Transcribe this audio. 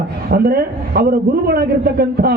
ಅಂದ್ರೆ ಅವರ ಗುರುಗಳಾಗಿರ್ತಕ್ಕಂಥ.